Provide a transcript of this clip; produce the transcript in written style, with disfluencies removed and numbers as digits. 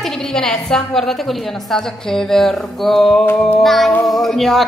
I libri di Vanessa, guardate quelli di Anastasia, che vergogna,